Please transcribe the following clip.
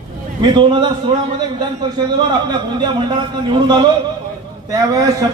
मी 2016 मध्ये विधान परिषदेवर आपल्या गोंदिया भंडारात निवडून आलो, त्यावेळेस.